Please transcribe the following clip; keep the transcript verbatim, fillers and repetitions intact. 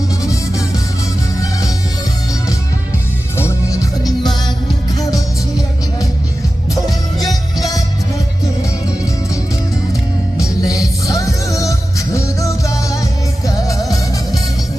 돈이 돈만 값어치 약한 동전 같았던 내 서름 그 누가 알까.